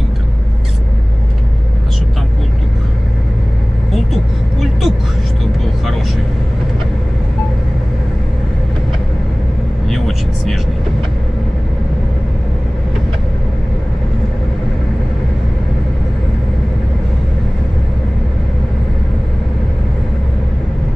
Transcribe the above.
А чтоб там култук. Культук, чтоб был хороший. Не очень снежный.